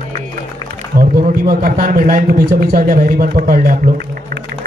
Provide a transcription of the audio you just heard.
और दोनों टीमों कप्तान मिड लाइन के बीचों बीच आ जाए, रिबन पकड़ ले आप लोग।